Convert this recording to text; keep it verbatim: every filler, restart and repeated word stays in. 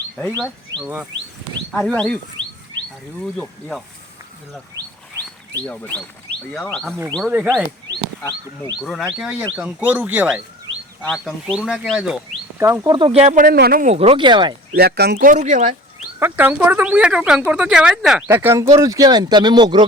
હઈ ભાઈ. આ રહ્યું, આ રહ્યું, આ રહ્યું, જો અહીં આવો, અહીં આવો, બતાવો, અહીં આવો. આ મોગરો દેખાય. આ મોગરો ના કહેવાય યાર, કંકોરું કહેવાય. આ કંકોરું ના કહેવાય જો. કંકોર તો ક્યાં, પણ એ નાનો મોગરો કહેવાય. એટલે આ કંકોરું કહેવાય. પણ કંકોર તો હું એ કહું, કંકોર તો કહેવાય જ ને. તે કંકોરું જ કહેવાય ને, તમે મોગરો.